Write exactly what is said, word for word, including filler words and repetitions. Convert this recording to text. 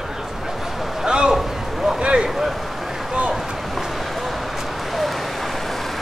Hello. Hey.